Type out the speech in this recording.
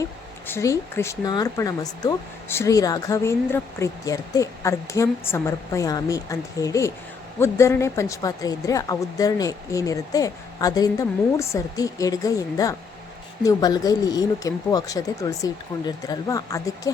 ಶ್ರೀ ಕೃಷ್ಣಾರ್ಪಣಮಸ್ತು, ಶ್ರೀ ರಾಘವೇಂದ್ರ ಪ್ರೀತ್ಯರ್ಥೆ ಅರ್ಘ್ಯಂ ಸಮರ್ಪಯಾಮಿ ಅಂತ ಹೇಳಿ ಉದ್ಧರಣೆ ಪಂಚಪಾತ್ರೆ ಇದ್ದರೆ ಆ ಉದ್ಧರಣೆ ಏನಿರುತ್ತೆ ಅದರಿಂದ 3 ಸರ್ತಿ ಎಡಗೈಯಿಂದ ನೀವು ಬಲಗೈಲಿ ಏನು ಕೆಂಪು ಅಕ್ಷತೆ ತುಳಸಿ ಇಟ್ಕೊಂಡಿರ್ತೀರಲ್ವ, ಅದಕ್ಕೆ.